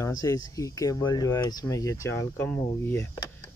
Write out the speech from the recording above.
यहाँ से इसकी केबल जो है इसमें ये चाल कम हो गई है।